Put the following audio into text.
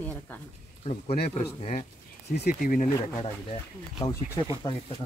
ನೇರ ಕಾರಣ. ಮೇಡಮ್, ಕೊನೆಯ ಪ್ರಶ್ನೆ, CCTVನಲ್ಲಿ ರೆಕಾರ್ಡ್ ಆಗಿದೆ, ತಾವು ಶಿಕ್ಷೆ ಕೊಡ್ತಾ ಇರ್ತಕ್ಕಂಥ.